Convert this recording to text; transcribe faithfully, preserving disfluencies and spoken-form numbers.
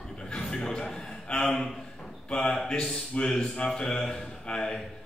With no coffee the whole time. Um, but this was after I.